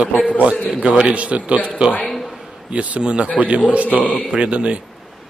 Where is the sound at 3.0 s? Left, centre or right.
Right.